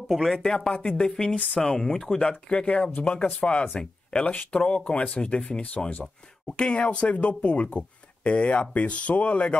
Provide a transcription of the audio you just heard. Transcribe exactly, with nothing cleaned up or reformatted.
Público. Aí tem a parte de definição. Muito cuidado, o que é que as bancas fazem? Elas trocam essas definições. Ó. O quem é o servidor público? É a pessoa legal.